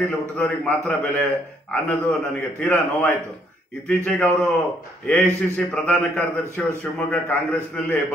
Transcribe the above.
ಹುಟ್ಟಿದವರಿಗೆ ಮಾತ್ರ ಬೆಲೆ ಅನ್ನೋದು ನನಗೆ ತೀರಾ ನೋವಾಯಿತು. ಇತ್ತೀಚೆಗೆ ಅವರು AICC ಪ್ರಧಾನ ಕಾರ್ಯದರ್ಶಿ ಶಿವಮೊಗ್ಗ ಕಾಂಗ್ರೆಸ್ನಲ್ಲಿ.